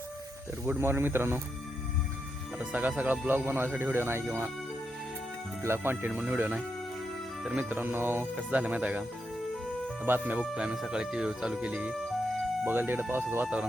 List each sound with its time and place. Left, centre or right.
0.6 s speech: right
2.6 s speech: centre; by 4.5 s right
5.6 s speech: right
6.1 s speech: centre
12.6 s speech: right